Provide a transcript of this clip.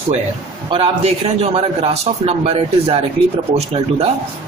Square. और आप देख रहे हैं जो हमारा Grashof number, it is directly proportional to the